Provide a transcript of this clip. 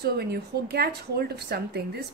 So when you catch hold of something, this